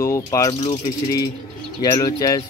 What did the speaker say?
दो parblue fischeri, yellow chest.